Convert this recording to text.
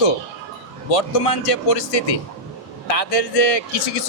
তো বর্তমান যে পরিস্থিতি, তাদের যে কিছু কিছু।